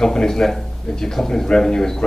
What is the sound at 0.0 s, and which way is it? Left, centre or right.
A man's voice, centre.